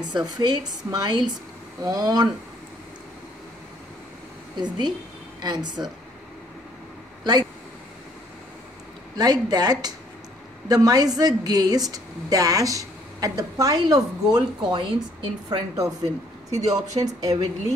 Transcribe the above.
Answer, fate smiles on is the answer. Like that, the miser gazed dash at the pile of gold coins in front of him. See the options: avidly,